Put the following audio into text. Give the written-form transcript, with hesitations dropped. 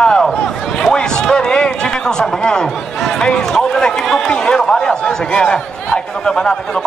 O experiente Vitor Zumbi fez gol pela equipe do Pinheiro várias vezes aqui, né? Aqui no campeonato aqui do